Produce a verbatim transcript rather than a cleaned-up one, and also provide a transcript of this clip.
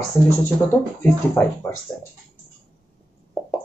Percentage হচ্ছে কত? Fifty five percent.